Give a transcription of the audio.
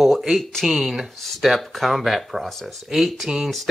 18-step combat process. 18 steps.